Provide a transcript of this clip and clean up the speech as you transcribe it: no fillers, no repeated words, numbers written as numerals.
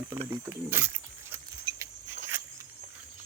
Pala dito din eh.